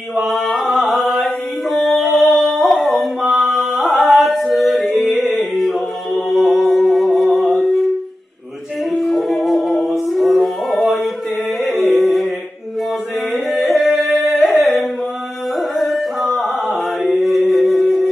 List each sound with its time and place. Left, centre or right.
0.2 s a sound: centre
0.8 s music: centre
2.0 s a sound: left
2.7 s howl: centre
3.3 s singing: centre
9.3 s music: centre
13.5 s yodeling: centre
14.6 s carnatic music: centre
15.7 s chant: centre